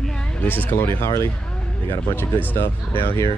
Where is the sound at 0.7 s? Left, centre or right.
Left.